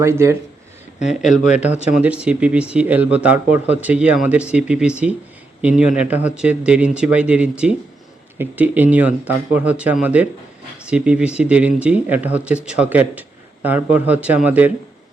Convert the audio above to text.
By 1.5 elbow, এটা হচ্ছে আমাদের সিপিভিসি এলবো। তারপর হচ্ছে গিয়ে আমাদের সিপিভিসি ইউনিয়ন, এটা হচ্ছে 1.5 ইঞ্চি বাই 1.5 ইঞ্চি একটি ইউনিয়ন। তারপর হচ্ছে আমাদের সিপিভিসি 1.5 ইঞ্চি, এটা হচ্ছে সকেট। তারপর হচ্ছে আমাদের